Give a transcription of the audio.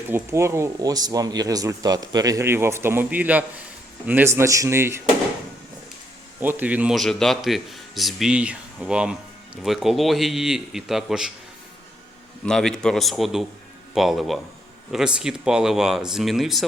Пору, ось вам і результат. Перегрів автомобіля незначний. От і він може дати збій вам в екології і також навіть по розходу палива. Розхід палива змінився.